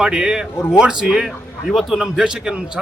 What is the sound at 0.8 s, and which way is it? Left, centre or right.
A man's voice, centre.